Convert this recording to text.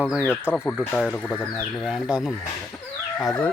എത്ര ഫുഡ് ഇട്ടായാലും കൂടെ തന്നെ അതിന് വേണ്ടാന്നൊന്നുമില്ല. അത്.